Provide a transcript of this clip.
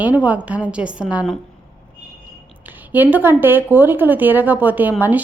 నేను వాగ్దానం చేస్తున్నాను. ఎందుకంటే కోరికలు తీరకపోతే మనిషి.